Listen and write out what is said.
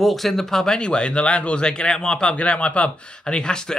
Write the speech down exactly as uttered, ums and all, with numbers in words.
Walks in the pub anyway, and the landlord's there, get out my pub, get out my pub. And he has to.